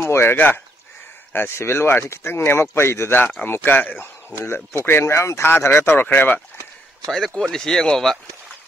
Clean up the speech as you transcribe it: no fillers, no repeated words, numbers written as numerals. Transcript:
ꯑꯣꯏꯔꯒ ꯁꯤꯚꯤꯜ ꯋꯥꯔꯁꯤ ꯈꯤꯇꯪ ꯅꯦꯝꯃꯛꯄꯩꯗꯨꯗ ꯑꯃꯨꯛꯀ ꯄꯣꯀ꯭ꯔꯦꯟ ꯃꯌꯥꯝ ꯊꯥꯊꯔꯒ ꯇꯧꯔꯛꯈ꯭ꯔꯦꯕ꯫ ꯁ꯭ꯋꯥꯏꯗ ꯀꯣꯠꯂꯤꯁꯤ ꯌꯦꯡꯉꯣꯕ꯫